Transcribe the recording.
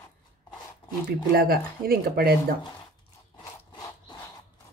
ఈ పిప్పులాగా ఇది ఇంకా పడేద్దాం.